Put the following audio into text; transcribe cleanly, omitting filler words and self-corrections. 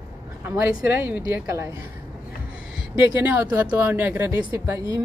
Amare sira, imi di'ak ka lae? Di'ak, ne'e ha'u atu hato'o ha'u-nia agradese ba imi.